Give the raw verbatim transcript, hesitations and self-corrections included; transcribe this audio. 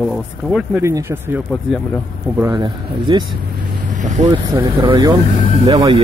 Была высоковольтная линия, сейчас ее под землю убрали. А здесь находится микрорайон для военных.